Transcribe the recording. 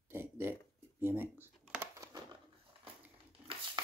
Tech Deck BMX.